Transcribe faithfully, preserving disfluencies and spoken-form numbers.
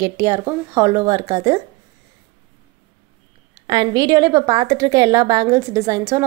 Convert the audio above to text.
கெட்டியாக இருக்கும், ஹாலோவாக இருக்காது. அண்ட் வீடியோவில் இப்போ பார்த்துட்டு இருக்க எல்லா பேங்கிள்ஸ் டிசைன்ஸும்.